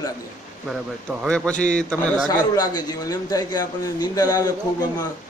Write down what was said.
લાગે. બરાબર. તો હવે પછી તમને લાગે? સારું લાગે જીવન, એમ થાય કે આપણને નીંદર આવે ખૂબ આમાં.